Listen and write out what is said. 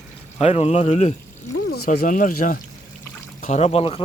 Hayır, onlar ölü. Bu mu? Sazanlar can. Kara balıklar.